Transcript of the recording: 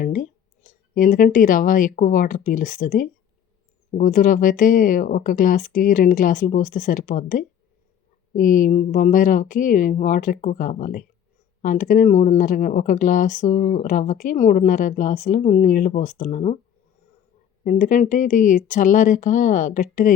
అండి. ఎందుకంటే ఈ రవ్వ ఎక్కువ వాటర్ పీలుస్తుంది. గోధుమ రవ్వ అయితే ఒక గ్లాస్కి 2 గ్లాసులు పోస్తే సరిపోద్ది. ఈ బొంబాయి రవ్వకి వాటర్ ఎక్కువ కావాలి. అందుకని 3.5 ఒక గ్లాసు రవ్వకి 3.5 గ్లాసులు నీళ్ళు పోస్తున్నాను. ఎందుకంటే ఇది చల్లారాక గట్టిగా.